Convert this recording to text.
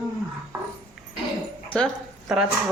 So తర్వాత.